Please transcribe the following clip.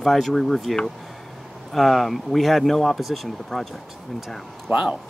Advisory review. We had no opposition to the project in town. Wow.